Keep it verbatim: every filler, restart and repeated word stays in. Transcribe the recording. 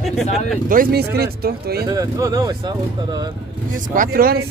Sabe? Dois mil inscritos, tô, tô indo. Oh, não, mas tá louco, tá da hora. Uns quatro anos.